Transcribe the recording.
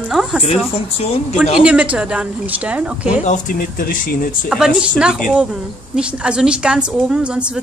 Ne? Hast du. Grillfunktion, genau. Und in die Mitte dann hinstellen, okay. Und auf die mittlere Schiene zuerst. Aber nicht nach oben. Nicht, also nicht ganz oben, sonst wird